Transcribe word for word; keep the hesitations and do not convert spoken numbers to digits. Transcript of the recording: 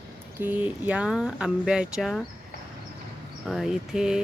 की या आंब्याच्या इथे.